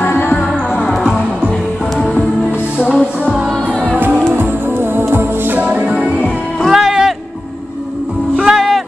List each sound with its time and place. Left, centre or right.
0.0 s music: left
1.0 s music: right
3.3 s music: right
4.3 s music: right; by 7.2 s centre
8.4 s music: centre